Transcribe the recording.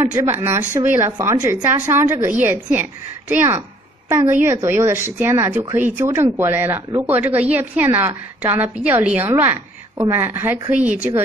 纸板呢，是为了防止夹伤这个叶片，这样半个月左右的时间呢，就可以纠正过来了。如果这个叶片呢长得比较凌乱，我们还可以这个。